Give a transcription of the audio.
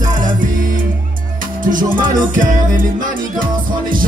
À la vie, toujours mal au cœur et les manigances rendent les gens.